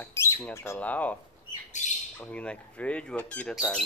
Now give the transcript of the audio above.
A Kikinha tá lá, ó. O ringneck verde, o Akira tá